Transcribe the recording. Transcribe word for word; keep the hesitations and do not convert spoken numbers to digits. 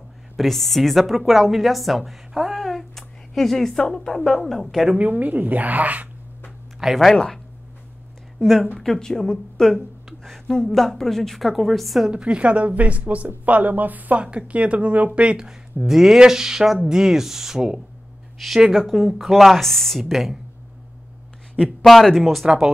Precisa procurar humilhação. Ah, rejeição não tá bom, não. Quero me humilhar. Aí vai lá. Não, porque eu te amo tanto. Não dá pra gente ficar conversando, porque cada vez que você fala é uma faca que entra no meu peito. Deixa disso. Chega com classe, bem. E para de mostrar pra